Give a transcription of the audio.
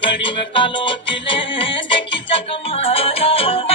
गड़ी में कालो दिले देखी चकमाला।